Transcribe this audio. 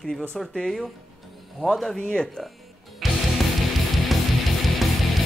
Incrível sorteio, roda a vinheta!